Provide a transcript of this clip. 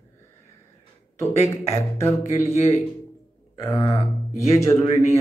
तो एक एक्टर के लिए ये ज़रूरी नहीं।